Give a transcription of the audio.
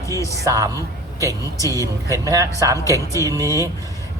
ที่สามเก๋งจีนเห็นไหมฮะสามเก๋งจีนนี้